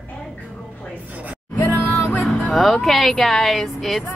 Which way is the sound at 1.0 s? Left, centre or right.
Right.